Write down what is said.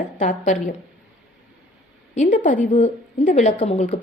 தாத்பரியம். இந்த பதிவு, இந்த விளக்கம் உங்களுக்கு.